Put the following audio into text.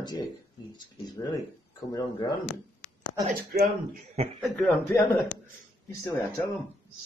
Magic. He's really coming on grand. It's grand. A grand piano. It's the way I tell him.